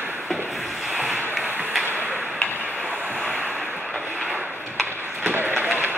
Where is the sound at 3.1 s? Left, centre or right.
Left.